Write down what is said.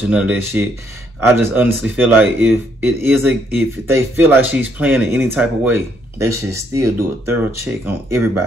None of that shit. I just honestly feel like if they feel like she's playing in any type of way, they should still do a thorough check on everybody.